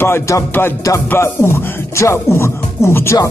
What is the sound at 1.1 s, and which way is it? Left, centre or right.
Music, left.